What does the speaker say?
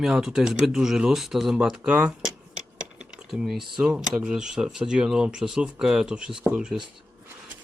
Miała tutaj zbyt duży luz ta zębatka w tym miejscu, także wsadziłem nową przesuwkę, to wszystko już jest.